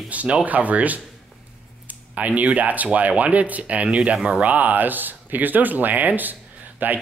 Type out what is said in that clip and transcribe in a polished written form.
Snow covers, I knew that's why I wanted, and knew that Miraz, because those lands that I